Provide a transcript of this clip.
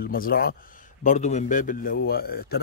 المزرعة، برضو من باب اللي هو.